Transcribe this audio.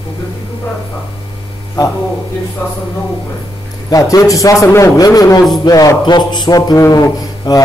Компютър го прави това? Защото тия числа са много големи. Да, тия числа са много големи, едно просто число, примерно.